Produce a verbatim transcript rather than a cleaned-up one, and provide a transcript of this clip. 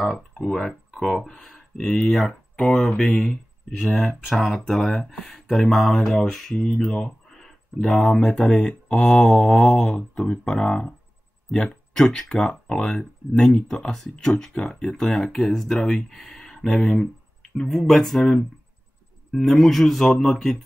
Jako, jakoby, že přátelé, tady máme další jídlo. Dáme tady, oh, to vypadá jak čočka, ale není to asi čočka, je to nějaké zdraví, nevím, vůbec nevím, nemůžu zhodnotit.